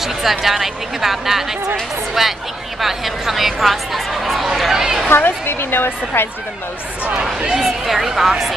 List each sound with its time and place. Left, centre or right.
0.0 s speech: centre
5.1 s speech: left
7.5 s speech: centre